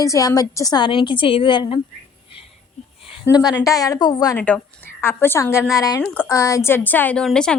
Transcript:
ചെയ്യാൻ പറ്റും സാർ, എനിക്ക് ചെയ്തു തരണം എന്ന് പറഞ്ഞിട്ട് അയാൾ പോവുകയാണ് കേട്ടോ. അപ്പോൾ ശങ്കരനാരായണൻ ജഡ്ജായതുകൊണ്ട്.